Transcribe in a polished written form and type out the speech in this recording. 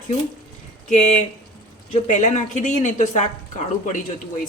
નાખ્યું કે જો પહેલાં નાખી દઈએ ને તો શાક કાળું પડી જતું હોય.